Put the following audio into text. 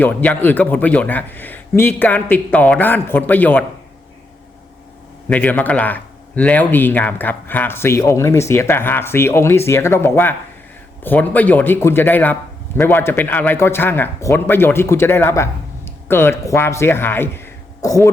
โยชน์อย่างอื่นก็ผลประโยชน์นะมีการติดต่อด้านผลประโยชน์ ในเดือนมกราแล้วดีงามครับ หากสี่องค์นี้ไม่เสียแต่หากสี่องค์นี้เสียก็ต้องบอกว่า ผลประโยชน์ที่คุณจะได้รับ ไม่ว่าจะเป็นอะไรก็ช่างอ่ะ ผลประโยชน์ที่คุณจะได้รับอ่ะเกิดความเสียหาย คุณ